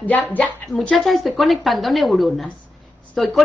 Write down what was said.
Ya, muchachas, estoy conectando neuronas. Estoy